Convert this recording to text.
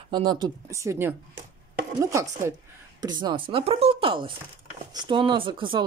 Она тут сегодня, ну как сказать, призналась, она проболталась, что она заказала.